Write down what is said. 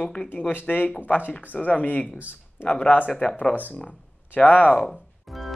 Clique em gostei e compartilhe com seus amigos. Um abraço e até a próxima. Tchau!